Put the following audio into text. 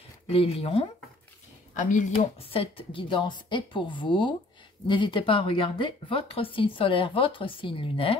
Les lions. Amis lions, cette guidance est pour vous. N'hésitez pas à regarder votre signe solaire, votre signe lunaire.